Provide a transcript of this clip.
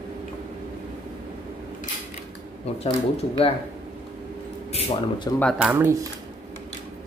140 g, gọi là 1.38 ly.